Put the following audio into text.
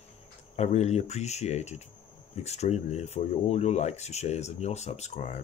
I really appreciate it extremely for all your likes, your shares, and your subscribe.